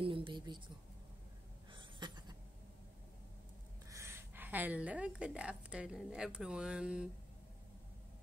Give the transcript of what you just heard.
Yung baby ko. Hello, good afternoon everyone.